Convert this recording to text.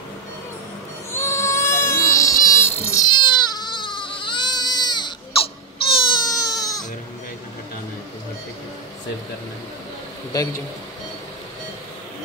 अगर हमरा इसे हटाना है तो हटे कैसे? सेव करना है। बैक जाओ।